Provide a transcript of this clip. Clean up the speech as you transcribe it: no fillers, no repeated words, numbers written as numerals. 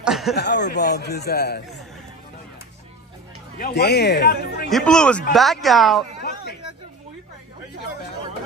Powerbombed his ass. Damn. He blew his back out.